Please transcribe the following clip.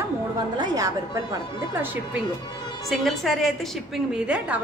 350 రూపాయలు పడుతుంది plus shipping. Single sari అయితే షిప్పింగ్ మీదే. డబల్.